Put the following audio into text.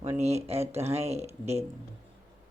วันนี้แอดจะให้เด่น